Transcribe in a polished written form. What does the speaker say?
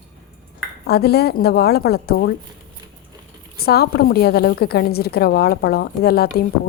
அதில் இந்த வாழைப்பழத்தோல், சாப்பிட முடியாத அளவுக்கு கனிஞ்சிருக்கிற வாழைப்பழம், இது எல்லாத்தையும்.